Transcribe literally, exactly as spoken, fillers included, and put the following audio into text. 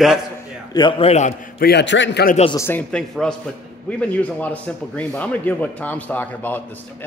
Yep. Yeah. Yep, right on. But yeah, Trenton kind of does the same thing for us, but we've been using a lot of Simple Green, but I'm gonna give what Tom's talking about, this.